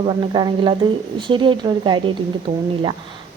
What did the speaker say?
പറഞ്ഞിട്ടാണെങ്കിൽ അത് ശരിയായിട്ടുള്ളൊരു കാര്യമായിട്ട് എനിക്ക് തോന്നുന്നില്ല.